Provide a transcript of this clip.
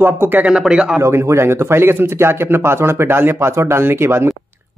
तो आपको क्या करना पड़ेगा, आप लॉगिन हो जाएंगे। तो पहले के से क्या कि अपना पासवर्ड पे डालने, पासवर्ड डालने के बाद में।